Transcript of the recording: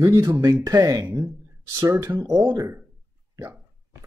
You need to maintain certain order. Yeah.